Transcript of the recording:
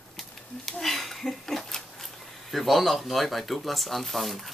Wir wollen auch neu bei Douglas anfangen.